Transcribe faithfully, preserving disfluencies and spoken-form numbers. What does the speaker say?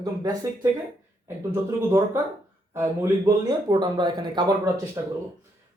একদম বেসিক থেকে একদম যতটুকু দরকার মৌলিক বল নিয়ে পুরোটা আমরা এখানে কভার করার চেষ্টা করব।